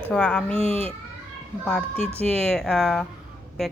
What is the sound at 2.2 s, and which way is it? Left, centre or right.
Speech, centre.